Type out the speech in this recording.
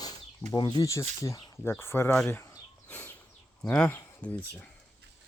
Бомбічні, як Феррарі. А, дивіться.